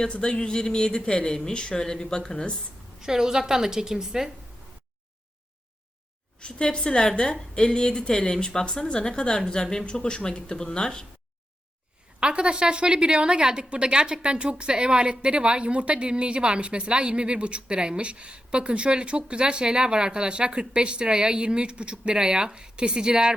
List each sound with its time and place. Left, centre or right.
0.1 s speech: left
3.0 s a woman's voice: centre
6.4 s speech: left
12.2 s a woman's voice: right